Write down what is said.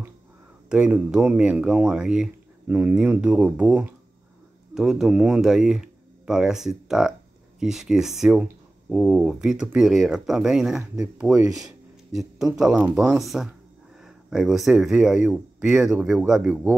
Treino do Mengão aí no Ninho do Urubu. Todo mundo aí parece que esqueceu o Vitor Pereira também, né? Depois de tanta lambança, aí você vê aí o Pedro, vê o Gabigol.